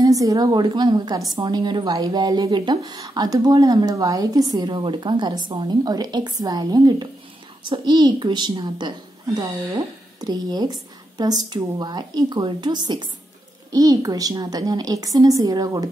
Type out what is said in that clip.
0 കൊടുക്കുമ്പോൾ നമുക്ക് കറസ്പോണ്ടിങ് ഒരു വൈ വാല്യൂ കിട്ടും. അതുപോലെ നമ്മൾ വൈക്ക് 0 കൊടുക്കുമ്പോൾ കറസ്പോണ്ടിങ് ഒരു എക്സ് വാല്യൂ കിട്ടും. സോ ഈ ഇക്വേഷനകത്ത്, അതായത് 3x + 2y = 6, ഈ ഇക്വേഷനകത്ത് ഞാൻ എക്സിന് 0 കൊടുത്തു.